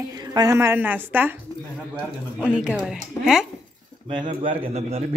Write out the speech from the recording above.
और हमारा नाश्ता उन्हीं का हो रहा है। मैं ना बाहर गन्ना बनाने।